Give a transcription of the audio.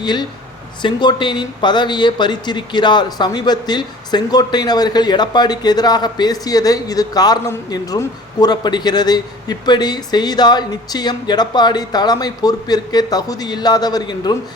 செங்கோட்டையனின் பதவியை பறித்திருக்கிறார். சமீபத்தில் செங்கோட்டையன் அவர்கள் எடப்பாடிக்கு எதிராக பேசியதே இது காரணம் என்றும் கூறப்படுகிறது. இப்படி செய்தால் நிச்சயம் எடப்பாடி தலைமை பொறுப்பிற்கே தகுதி இல்லாதவர் என்றும்.